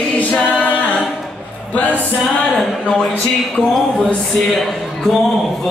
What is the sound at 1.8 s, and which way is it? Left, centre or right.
Music, left.